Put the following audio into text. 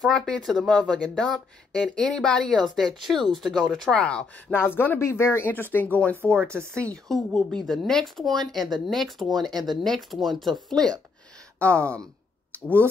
Frumpy to the motherfucking dump, and anybody else that choose to go to trial. Now, it's going to be very interesting going forward to see who will be the next one and the next one and the next one to flip. We'll